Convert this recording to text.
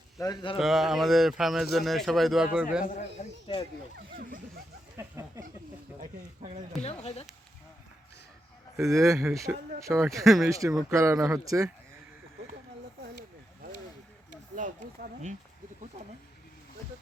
তো আমাদের ফার্মের জন্য সবাই দোয়া করবেন। এই যে সবাইকে মিষ্টি মুখ করানো হচ্ছে।